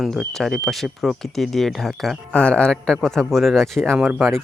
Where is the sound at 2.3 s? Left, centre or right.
Left.